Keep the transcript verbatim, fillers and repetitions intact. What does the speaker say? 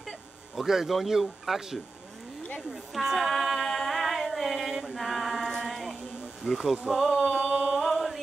Okay, it's on you. Action. Silent night. A little closer. Holy.